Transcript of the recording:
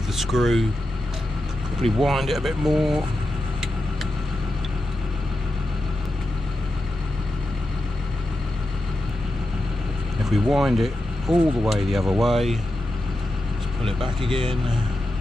The screw, probably wind it a bit more. If we wind it all the way the other way, let's pull it back again.